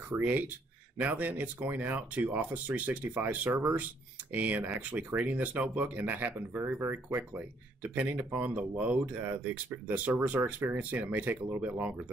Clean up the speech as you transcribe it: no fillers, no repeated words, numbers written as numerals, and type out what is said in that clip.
Create. Now then, it's going out to Office 365 servers and actually creating this notebook, and that happened very, very quickly. Depending upon the load the servers are experiencing, it may take a little bit longer than